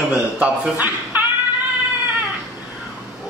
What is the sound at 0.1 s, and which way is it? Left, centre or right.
A man's voice, centre.